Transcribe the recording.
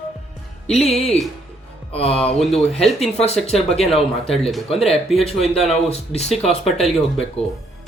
ಇಲ್ಲಿ ಒಂದು health infrastructure ಬಗ್ಗೆ ನಾವು ಮಾತಾಡಲೇಬೇಕು. ಅಂದರೆ PHO ಇಂದ ನಾವು ಡಿಸ್ಟ್ರಿಕ್ಟ್ ಹಾಸ್ಪಿಟಲ್ಗೆ ಹೋಗಬೇಕು.